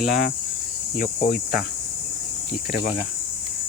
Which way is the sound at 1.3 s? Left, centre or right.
Centre.